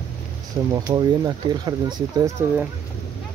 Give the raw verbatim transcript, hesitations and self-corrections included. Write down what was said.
Se mojó bien aquí el jardincito este, vean.